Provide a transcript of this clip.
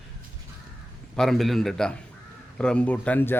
പറമ്പിലുണ്ട് കേട്ടോ. റംബൂട്ടാൻ,